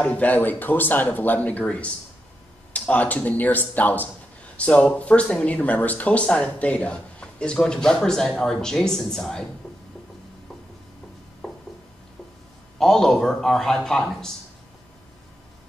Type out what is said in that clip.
To evaluate cosine of 11 degrees to the nearest thousandth. So first thing we need to remember is cosine of theta is going to represent our adjacent side all over our hypotenuse.